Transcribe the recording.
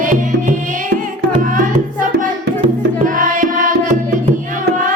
نے خالصہ پنتھ سجایا، کلغیاں۔